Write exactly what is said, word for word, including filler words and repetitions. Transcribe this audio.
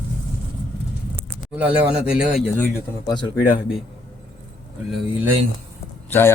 ચૂલા લેવાના તો લેવાઈ ગયા, જોઈ લો તમે, પાછળ પીડા છે બે, એટલે એ લઈને જાય.